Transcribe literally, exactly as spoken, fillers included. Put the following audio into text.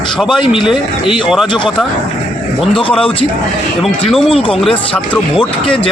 সবাই মিলে এই অরাজকতা বন্ধ করা উচিত এবং তৃণমূল কংগ্রেস ছাত্র ভোটকে।